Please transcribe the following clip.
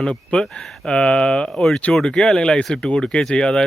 തണുപ്പ് ഒഴിച്ചു കൊടുക്കുകയോ അല്ലെങ്കിൽ ഐസ് ഇട്ട് കൊടുക്കുകയോ ചെയ്യുക. അതായത്